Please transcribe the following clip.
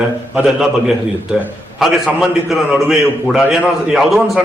ಅದೆಲ್ಲ ಬಗೆಹರಿಯುತ್ತೆ. ಹಾಗೆ ಸಂಬಂಧಿಕರ ನಡುವೆಯೂ ಕೂಡ ಏನೋ ಯಾವುದೋ ಒಂದು ಸಣ್ಣ.